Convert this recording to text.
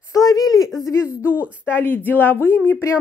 Словили звезду, стали деловыми, прям.